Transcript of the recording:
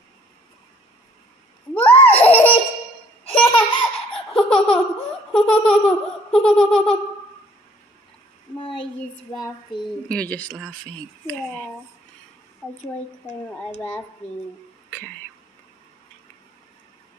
What? Mine is laughing. You're just laughing. Yeah. I try I'm laughing. Okay.